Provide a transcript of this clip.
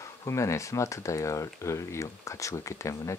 후면에 스마트 다이얼을 갖추고 있기 때문에.